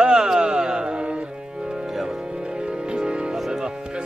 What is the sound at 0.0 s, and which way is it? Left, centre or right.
Music, right.